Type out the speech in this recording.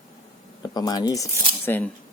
ประมาณ 22 เซน